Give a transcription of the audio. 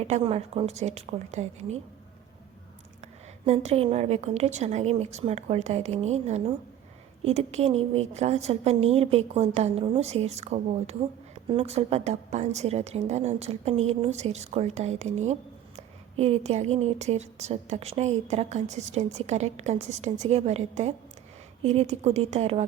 ನೀಟಾಗಿ ಮಾಡ್ಕೊಂಡು ಸೇರಿಸ್ಕೊಳ್ತಾ ಇದ್ದೀನಿ. ನಂತರ ಏನು ಮಾಡಬೇಕು ಅಂದರೆ ಚೆನ್ನಾಗಿ ಮಿಕ್ಸ್ ಮಾಡ್ಕೊಳ್ತಾ ಇದ್ದೀನಿ ನಾನು. ಇದಕ್ಕೆ ನೀವೀಗ ಸ್ವಲ್ಪ ನೀರು ಬೇಕು ಅಂತ ಅಂದ್ರೂ ಸೇರಿಸ್ಕೋಬೋದು. ನನಗೆ ಸ್ವಲ್ಪ ದಪ್ಪ ಅನಿಸಿರೋದ್ರಿಂದ ನಾನು ಸ್ವಲ್ಪ ನೀರನ್ನು ಸೇರಿಸ್ಕೊಳ್ತಾ ಇದ್ದೀನಿ. ಈ ರೀತಿಯಾಗಿ ನೀರು ಸೇರಿಸಿದ ತಕ್ಷಣ ಈ ಥರ ಕನ್ಸಿಸ್ಟೆನ್ಸಿ, ಕರೆಕ್ಟ್ ಕನ್ಸಿಸ್ಟೆನ್ಸಿಗೆ ಬರುತ್ತೆ. ಈ ರೀತಿ ಕುದೀತಾ ಇರುವಾಗ.